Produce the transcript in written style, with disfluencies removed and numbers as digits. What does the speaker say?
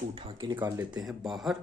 उठा के निकाल लेते हैं बाहर।